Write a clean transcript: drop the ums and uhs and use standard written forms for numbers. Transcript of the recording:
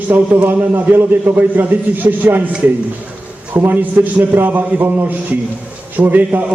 Kształtowane na wielowiekowej tradycji chrześcijańskiej, humanistyczne prawa i wolności człowieka.